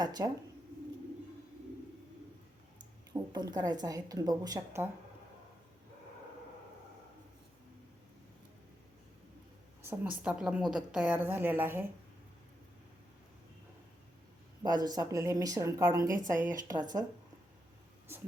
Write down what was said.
साचा ओपन करायचा आहे, तुम्ही बघू शकता. असं मस्त आपला मोदक तयार झालेला आहे. बाजूचं आपल्याला हे मिश्रण काढून घ्यायचं आहे एक्स्ट्राचं.